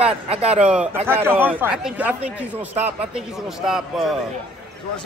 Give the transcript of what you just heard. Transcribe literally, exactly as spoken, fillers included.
I got a, I got a, I think, I think he's gonna stop. I think he's gonna stop. Uh,